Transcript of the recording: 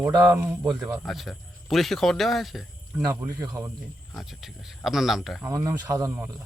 ওটা বলতে পারবো না। আচ্ছা, পুলিশকে খবর দেওয়া হয়েছে? না, পুলিশকে খবর দিইনি। আচ্ছা, ঠিক আছে। আপনার নামটা? আমার নাম সাধন মোল্লা।